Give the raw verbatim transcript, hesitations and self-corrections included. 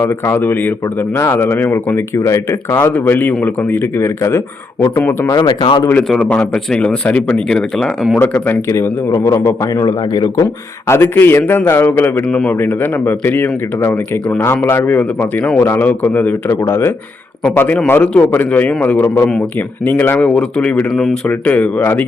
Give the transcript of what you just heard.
காது வலி ஏற்படுது அப்படின்னா அதெல்லாமே உங்களுக்கு வந்து க்யூர் ஆகிட்டு காது வலி உங்களுக்கு வந்து இருக்கவே இருக்காது. ஒட்டுமொத்தமாக அந்த காது வலி தொடர்பான பிரச்சனைகளை வந்து சரி பண்ணிக்கிறதுக்கெல்லாம் முடக்கத்தான் கீரை வந்து ரொம்ப ரொம்ப பயனுள்ளதாக இருக்கும். அதுக்கு எந்தெந்த அளவுகளை விடணும் அப்படின்றத நம்ம பெரியவங்க கிட்ட தான் வந்து கேட்கணும். நாமளாகவே வந்து பார்த்திங்கன்னா ஒரு அளவுக்கு வந்து அதை விட்டுறக்கூடாது. இப்போ பார்த்தீங்கன்னா மருத்துவ பரிந்துரையும் அதுக்கு ரொம்ப ரொம்ப முக்கியம். நீங்களாவே ஒரு துளி விடணும்னு சொல்லிட்டு அதிக.